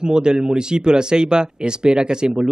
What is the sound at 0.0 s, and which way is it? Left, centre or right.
A man's voice, right.